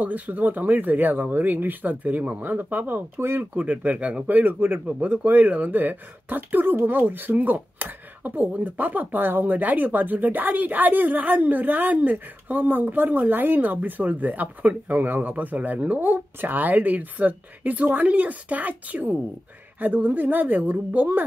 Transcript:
சுத்தமாக தமிழ் தெரியாதான், வெறும் இங்கிலீஷ் தான் தெரியுமாம்மா. அந்த பாப்பா கோயிலுக்கு கூட்டிகிட்டு போயிருக்காங்க. கோயிலுக்கு கூட்டிகிட்டு போகும்போது கோயிலில் வந்து தத்துரூபமாக ஒரு சிங்கம். அப்போது இந்த பாப்பா அவங்க டேடியை பார்த்து சொல்லிட்டு, டாடி டாடி ரான்னு ரான்னு, ஆமாம் அங்கே பாருங்க லைன் அப்படி சொல்லுது. அப்போ அவங்க அப்பா சொல்கிறாரு, no child, it's only a statue. அது வந்து என்னது, ஒரு பொம்மை.